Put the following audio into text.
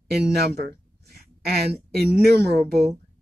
in number and innumerable.